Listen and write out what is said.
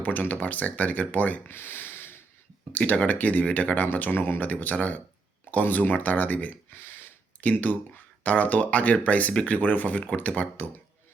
পর্যন্ত বাড়ছে 1 তারিখের পরে। এই টাকাটা কে দিবে? এই টাকাটা আমরা জনগণরা দিব, যারা কনজিউমার তারা দিবে। কিন্তু তারা তো আগের প্রাইসে বিক্রি করে প্রফিট করতে পারতো।